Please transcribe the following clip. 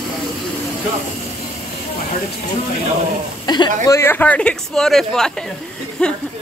My heart explode if I eat all of it? Will your heart explode if what?